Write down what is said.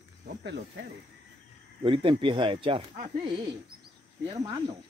Son peloteros. Y ahorita empieza a echar. Ah, sí. Sí, hermano.